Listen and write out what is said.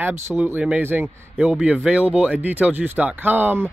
Absolutely amazing. It will be available at detailjuice.com.